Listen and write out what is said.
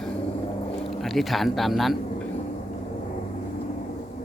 อธิษฐานตามนั้น